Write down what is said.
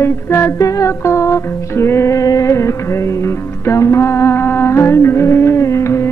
Iska deeqo sheekaysta maalme.